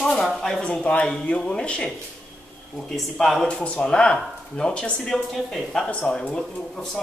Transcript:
Funcionar. Aí eu falei assim, então aí eu vou mexer. Porque se parou de funcionar, não tinha sido eu que tinha feito, tá, pessoal? É outro profissional.